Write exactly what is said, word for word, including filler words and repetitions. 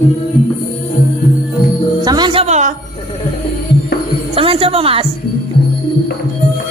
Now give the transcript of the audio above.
Sampean siapa? Sampean siapa, Mas?